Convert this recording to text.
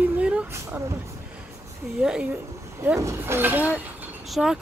Litre? I don't know. Yeah, there we go. Cycle.